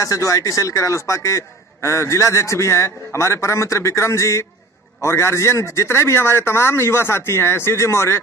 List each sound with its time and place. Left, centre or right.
0.0 s a man's voice: left